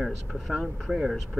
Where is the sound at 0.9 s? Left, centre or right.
Centre.